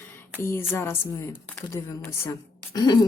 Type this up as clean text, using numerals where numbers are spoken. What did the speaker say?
І зараз ми подивимося.